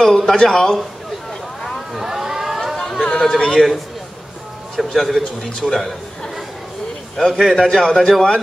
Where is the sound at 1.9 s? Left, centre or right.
Centre.